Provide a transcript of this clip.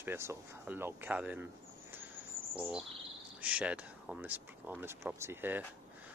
To be a sort of a log cabin or shed on this property here.